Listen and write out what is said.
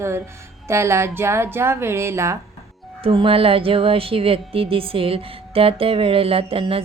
तर त्याला ज्या ज्या वेळेला तुम्हाला जेव्हा अशी व्यक्ती दिसेल त्या त्या वेळेला त्यांना.